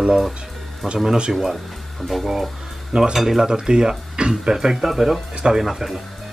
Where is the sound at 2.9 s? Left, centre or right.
Centre.